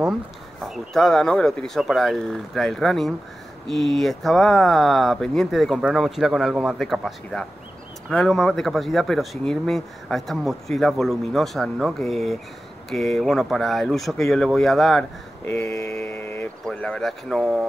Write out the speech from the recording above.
Ajustada, ¿no? Que la utilizo para el trail running, y estaba pendiente de comprar una mochila con algo más de capacidad. Algo más de capacidad, pero sin irme a estas mochilas voluminosas, ¿no? Que bueno, para el uso que yo le voy a dar, pues la verdad es que no.